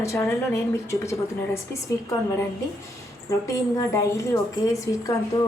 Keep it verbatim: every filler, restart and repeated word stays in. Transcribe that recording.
మన ఛానల్లో నేను మీకు చూపించబోతున్న recipe sweet corn vada అండి. రొటీన్గా డైలీ ఒకే స్వీట్ కార్న్తో.